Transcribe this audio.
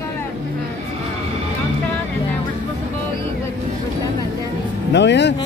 No, yeah?